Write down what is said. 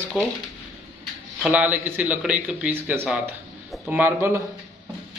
इसको फैला ले किसी लकड़ी के पीस के साथ। तो मार्बल।